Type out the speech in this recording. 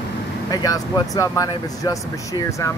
Hey guys, what's up? My name is Justin Beshears. I'm